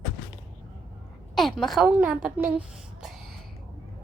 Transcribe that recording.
แอบมาเข้าห้องน้ำแป๊บนึง